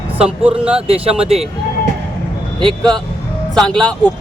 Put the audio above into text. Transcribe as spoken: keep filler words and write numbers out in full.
संपूर्ण देशामध्ये एक चांगला उप.